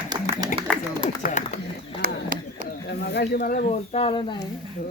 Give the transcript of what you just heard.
मगाशी मला बोलता आलं नाही.